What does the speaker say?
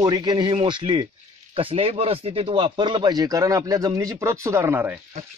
कोरिकेन ही mostly कसल्याही परिस्थितीत वापरलं पाहिजे, कारण आपल्या जमिनीची प्रत सुधारणार आहे.